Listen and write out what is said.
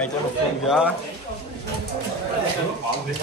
Aí tá no fogo já.